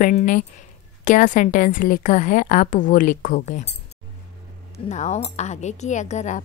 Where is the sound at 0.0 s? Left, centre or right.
Left.